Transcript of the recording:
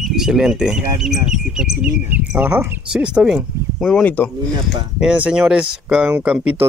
Excelente. Una citoquinina. Ajá, sí, está bien. Muy bonito. Bien, señores, acá un campito